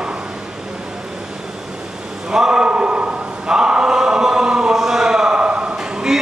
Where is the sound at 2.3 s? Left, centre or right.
Centre.